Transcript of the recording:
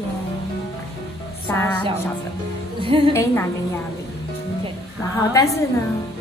杀小的，A 拿跟亚里。然后但是呢。